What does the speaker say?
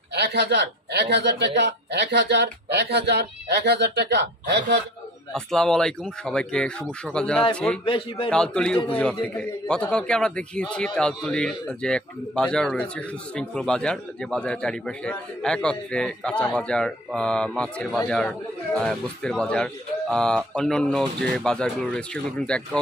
1000, 1000 টাকা, 1000, 1000, 1000 টাকা, 1000। আসসালামু আলাইকুম, সবাইকে শুভ সকাল জানাচ্ছি তালতলী উপজেলা থেকে। গতকালকে আমরা দেখিয়েছি তালতলীর যে একটি বাজার রয়েছে, সুশৃঙ্খল বাজার, যে বাজারের চারিপাশে একত্রে কাঁচা বাজার, মাছের বাজার, গোস্তের বাজার, অন্যান্য যে বাজারগুলো রয়েছে সেগুলো কিন্তু এক।